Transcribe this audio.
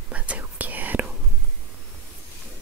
Mas eu quero.